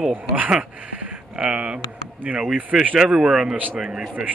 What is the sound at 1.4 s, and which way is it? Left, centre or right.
Speech, right.